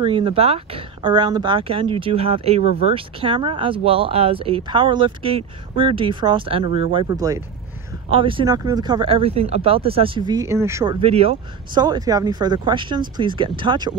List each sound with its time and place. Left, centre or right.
0.0 s speech: centre
2.6 s speech: left
2.9 s speech: centre